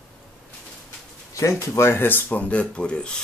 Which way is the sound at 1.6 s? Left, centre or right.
Left.